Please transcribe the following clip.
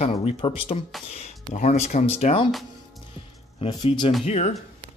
Kind of repurposed them. The harness comes down and it feeds in here.